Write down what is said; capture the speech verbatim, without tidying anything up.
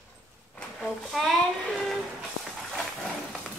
Open.